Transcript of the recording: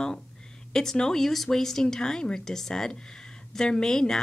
It's no use wasting time, Rictus said. There may not